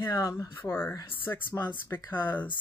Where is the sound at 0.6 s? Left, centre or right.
Left.